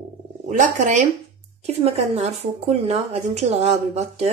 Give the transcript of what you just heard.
و la crème كيف ما كنعرفوا كلنا غادي نطلعوها بال batteur.